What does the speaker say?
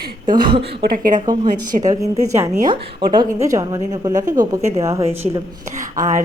তো ওটা কীরকম হয়েছে সেটাও কিন্তু জানিও। ওটাও কিন্তু জন্মদিন উপলক্ষে গপুকে দেওয়া হয়েছিল। আর।